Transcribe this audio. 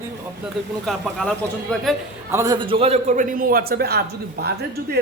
আপনাদের কোনো কালার পছন্দ থাকে আমাদের সাথে যোগাযোগ করবেন ইমো হোয়াটসঅ্যাপে। আর যদি বাজেট যদি